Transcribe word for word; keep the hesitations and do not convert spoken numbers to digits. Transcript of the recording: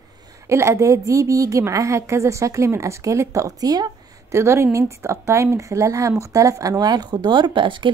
الأداة دي بيجي معاها كذا شكل من أشكال التقطيع، تقدري ان انت تقطعي من خلالها مختلف أنواع الخضار بأشكال.